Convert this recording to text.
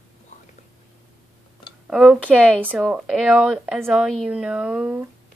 Okay, so as all you know,